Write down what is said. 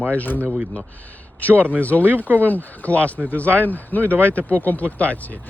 Майже не видно. Чорний з оливковим, класний дизайн. Ну і давайте по комплектації.